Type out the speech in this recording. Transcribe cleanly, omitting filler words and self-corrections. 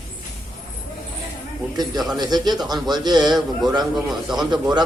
উঠে যখন এসেছে তখন বলছে গৌরাঙ্গ, তখন তো গৌরাঙ্গ।